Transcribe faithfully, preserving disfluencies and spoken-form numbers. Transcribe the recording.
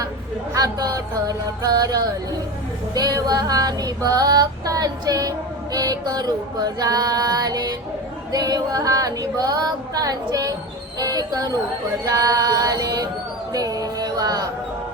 हात थर थरले, देव आणि भक्तांचे एक रूप झाले. देव आणि भक्तांचे एक रूप झाले. देवा.